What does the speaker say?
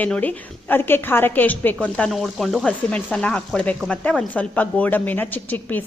ನೋಡಿ, ಅದಕ್ಕೆ ಖಾರಕ್ಕೆ ಎಷ್ಟು ಬೇಕು ಅಂತ ನೋಡಿಕೊಂಡು ಹಸಿಮೆಣಸನ್ನು ಹಾಕ್ಕೊಳ್ಬೇಕು. ಮತ್ತು ಒಂದು ಸ್ವಲ್ಪ ಗೋಡಂಬಿನ ಚಿಕ್ಕ ಚಿಕ್ಕ ಪೀಸ್.